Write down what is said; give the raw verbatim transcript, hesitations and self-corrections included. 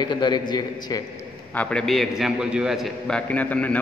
દરેક જે છે, આપણે બે એક્ઝામ્પલ જોયા છે, બાકીના તમને.